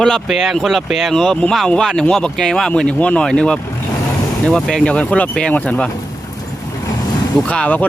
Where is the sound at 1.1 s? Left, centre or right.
Centre.